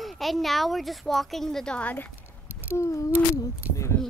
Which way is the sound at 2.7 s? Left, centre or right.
Left.